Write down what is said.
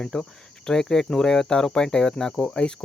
8, strike rate 156.54, high.